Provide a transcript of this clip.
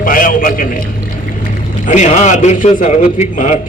पाया उभा केलाय आणि हा आदर्श सार्वत्रिक महाराष्ट्र.